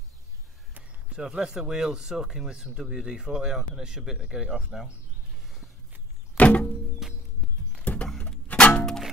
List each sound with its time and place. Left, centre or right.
0.7 s speech: centre
6.3 s music: left
7.0 s music: centre
7.8 s a sound: left
8.5 s music: left